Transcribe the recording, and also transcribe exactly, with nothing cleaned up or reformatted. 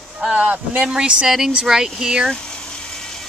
Uh, memory settings right here.